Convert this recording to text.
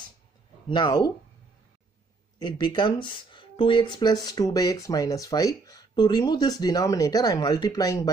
Now it becomes 2x plus 2 by x minus 5. To remove this denominator, I am multiplying by